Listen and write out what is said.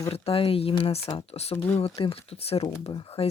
Повертаю їм назад, особливо тим, хто це робить. Хай.